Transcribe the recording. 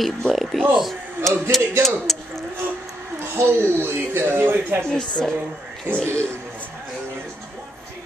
Babies. Oh, get it, go! Holy cow. He would catch this thing. He's good. Yeah.